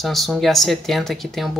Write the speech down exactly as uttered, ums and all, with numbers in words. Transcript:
Samsung A setenta aqui tem um.